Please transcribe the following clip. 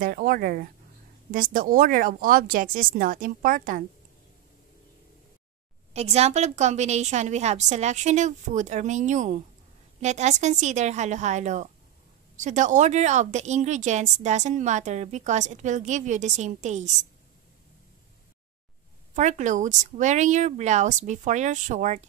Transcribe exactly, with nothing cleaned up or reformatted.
Their order. Thus, the order of objects is not important. Example of combination, we have selection of food or menu. Let us consider halo-halo. So the order of the ingredients doesn't matter because it will give you the same taste. For clothes, wearing your blouse before your short.